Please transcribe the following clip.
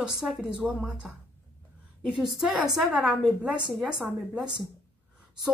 Yourself, it is what matter. If you tell yourself that I'm a blessing, yes, I'm a blessing. So.